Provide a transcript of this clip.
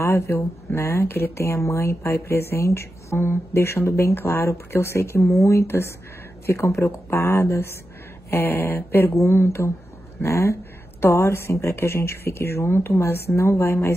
Né, que ele tenha mãe e pai presente. Então, deixando bem claro, porque eu sei que muitas ficam preocupadas, perguntam, né, torcem para que a gente fique junto, mas não vai mais.